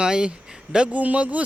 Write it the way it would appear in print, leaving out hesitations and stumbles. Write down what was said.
ડગુ મગુ.